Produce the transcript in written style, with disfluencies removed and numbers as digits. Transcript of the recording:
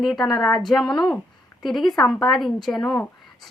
తన రాజ్యమును తిరిగి సంపాదించెను.